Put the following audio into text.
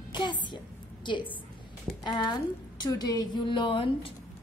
Cassia. Yes. And today you learned